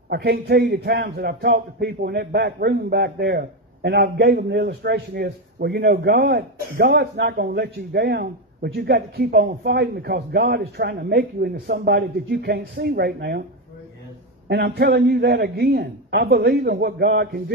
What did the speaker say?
I can't tell you the times that I've talked to people in that back room back there, and I've gave them the illustration is, well, you know, God's not going to let you down, but you've got to keep on fighting because God is trying to make you into somebody that you can't see right now. And I'm telling you that again. I believe in what God can do.